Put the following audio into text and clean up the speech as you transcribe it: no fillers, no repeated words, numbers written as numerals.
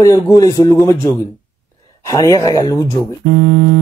Yar guulayso laguma joogin, xaniya ragaa lagu joogay.